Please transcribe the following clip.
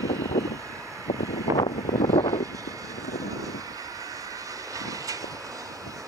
(no speech)